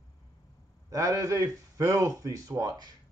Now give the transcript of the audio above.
That is a filthy swatch.